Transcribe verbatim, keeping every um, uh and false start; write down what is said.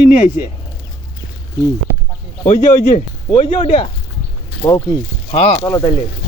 নিয়ে আইছে। কি? ওই যে ওই যে ওই যে ওইটা। কও কি? হ্যাঁ। চলো তাইলে।